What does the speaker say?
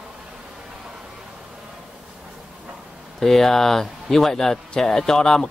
Thì như vậy là sẽ cho ra một.